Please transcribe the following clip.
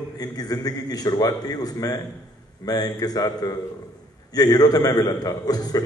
इनकी ज़िंदगी की शुरुआत थी, उसमें मैं इनके साथ, ये हीरो थे, मैं विलन था उस।